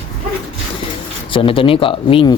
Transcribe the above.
ส่วนในตัวนี้ก็วิ่ง